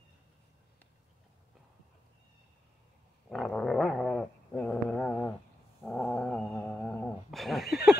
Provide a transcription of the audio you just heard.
(no speech)